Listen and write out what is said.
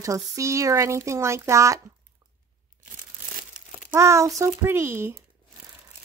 To see or anything like that. Wow, so pretty.